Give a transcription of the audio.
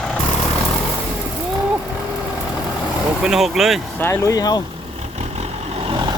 โอ้ หกเป็นหกเลย สายลุยเฮา